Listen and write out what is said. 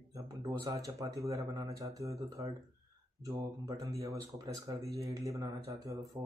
आप डोसा चपाती वगैरह बनाना चाहते हो तो थर्ड जो बटन दिया हुआ है इसको प्रेस कर दीजिए। इडली बनाना चाहते हो तो